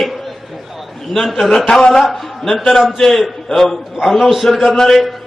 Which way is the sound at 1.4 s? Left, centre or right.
Centre.